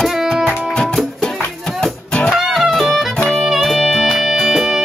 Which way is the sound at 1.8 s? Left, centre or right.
Centre.